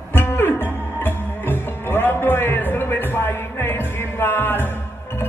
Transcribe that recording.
พร้อมด้วยศิลปินฝ่ายหญิงในทีมงาน